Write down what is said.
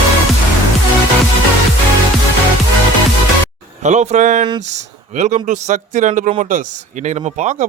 Hello friends, welcome to Sakthi Land Promoters. இன்றைக்கி நம்ம பார்க்க